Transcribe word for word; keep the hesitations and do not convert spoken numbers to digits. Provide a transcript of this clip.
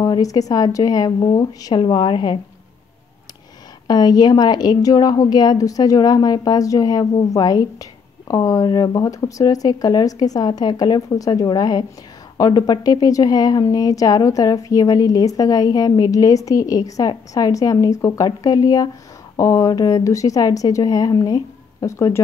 और इसके साथ जो है वो शलवार है। ये हमारा एक जोड़ा हो गया। दूसरा जोड़ा हमारे पास जो है वो वाइट और बहुत खूबसूरत से कलर्स के साथ है, कलरफुल सा जोड़ा है। और दुपट्टे पे जो है हमने चारों तरफ ये वाली लेस लगाई है, मिड लेस थी, एक साइड से हमने इसको कट कर लिया और दूसरी साइड से जो है हमने उसको।